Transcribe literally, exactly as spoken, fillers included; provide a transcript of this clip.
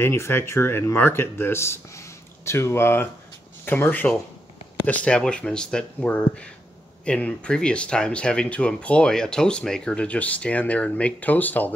Manufacture and market this to uh, commercial establishments that were in previous times having to employ a toast maker to just stand there and make toast all the